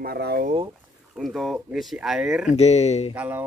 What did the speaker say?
Kemarau untuk ngisi air. Nggih. Kalau